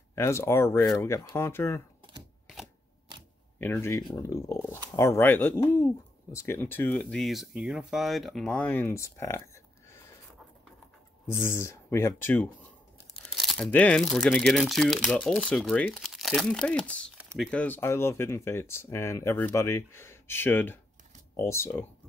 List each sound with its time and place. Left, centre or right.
0.1 s speech: centre
3.5 s speech: centre
11.2 s speech: centre